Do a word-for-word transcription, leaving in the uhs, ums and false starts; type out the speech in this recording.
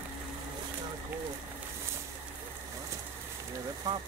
That's kind of cool. Yeah, they're popping.